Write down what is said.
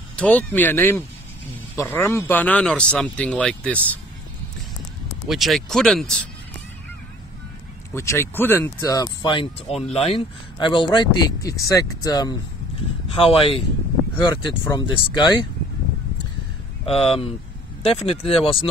Told me a name, Prambanan or something like this, which I couldn't find online. I will write the exact how I heard it from this guy. Definitely there was